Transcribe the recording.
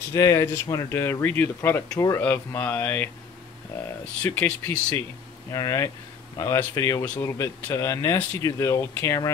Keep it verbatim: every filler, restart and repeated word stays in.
Today I just wanted to redo the product tour of my uh, suitcase P C. Alright, my last video was a little bit uh, nasty due to the old camera.